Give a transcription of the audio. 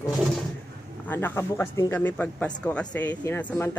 Nakabukas din kami pag Pasko kasi sinasamantala.